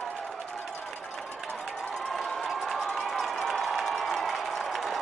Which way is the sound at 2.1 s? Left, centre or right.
Centre.